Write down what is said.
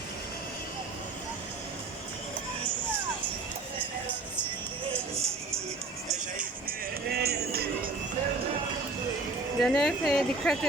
Canefe dikkat.